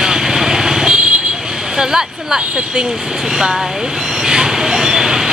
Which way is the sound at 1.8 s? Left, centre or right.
Centre.